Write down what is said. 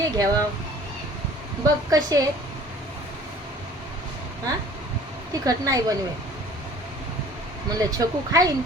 घ्यावा. बघ कसे आहेत. हां, तिखट नाही बनवे. म्हणलं छकू खाईन.